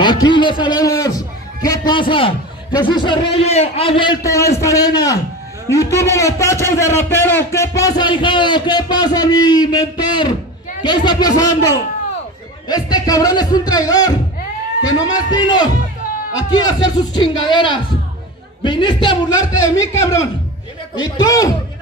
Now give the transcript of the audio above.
Aquí no sabemos qué pasa. Jesús Arroyo ha vuelto a esta arena y tú me lo tachas de rapero. ¿Qué pasa, hijado? ¿Qué pasa, mi mentor? ¿Qué está pasando? Este cabrón es un traidor que nomás vino aquí a hacer sus chingaderas. Viniste a burlarte de mí, cabrón. Y tú.